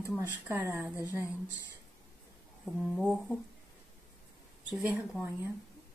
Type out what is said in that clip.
Muito mascarada, gente. Eu morro de vergonha.